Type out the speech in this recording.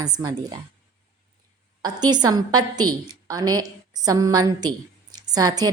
મદિરા. અતિ સંપત્તિ અને સંમતિ સાથે.